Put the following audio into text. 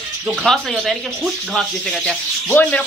जो घास नहीं होता, यानी कि खुश्क घास जिसे कहते हैं, वो इनमें।